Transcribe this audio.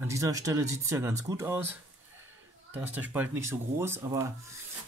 An dieser Stelle sieht es ja ganz gut aus. Da ist der Spalt nicht so groß, aber